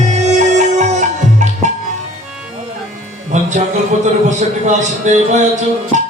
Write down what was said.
পঞ্চাকল্পতরুভ্যশ্চ কৃপা সিন্ধুভ্য।